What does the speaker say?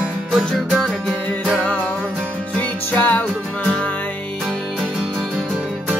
But you're gonna get up, sweet child of mine.